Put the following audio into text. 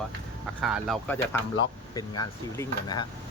อาคารเราก็จะทำล็อกเป็นงาน ceiling กันนะฮะ